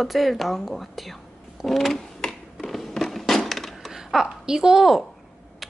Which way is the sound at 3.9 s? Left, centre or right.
Centre.